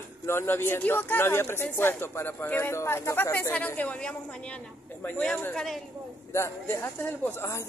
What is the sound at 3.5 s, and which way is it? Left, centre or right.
Speech, left.